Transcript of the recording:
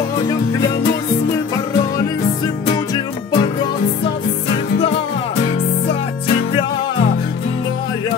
Богом клянусь, мы боролись и будем бороться всегда за тебя, моя.